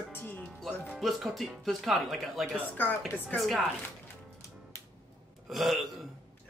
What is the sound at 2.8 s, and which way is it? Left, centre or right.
Speech, left.